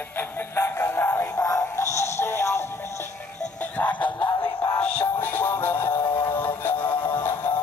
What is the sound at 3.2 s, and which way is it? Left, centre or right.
Music, left.